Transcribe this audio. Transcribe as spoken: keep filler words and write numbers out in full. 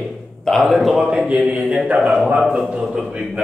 তাহলে তোমাকে যে রিএজেন্টটা ব্যবহার করতে হতো গ্রিগনার্ড।